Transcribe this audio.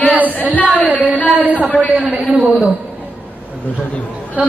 Yes, എല്ലാവരും support ചെയ്യുന്നുണ്ട്. എങ്ങനെ പോകുന്നു?